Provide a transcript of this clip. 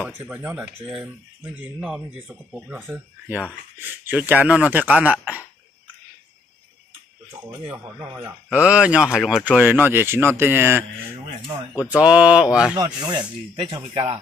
Chỉ bảo nhau là chỉ mình chỉ nó mình chỉ số có bộ rồi sư. Dạ. Chú cha nó thấy cá nè. Nhau hay dùng họ chơi nó chỉ nó tên cô chó và nó chỉ dùng để cho mình cả.